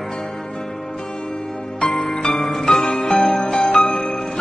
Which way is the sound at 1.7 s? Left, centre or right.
Centre.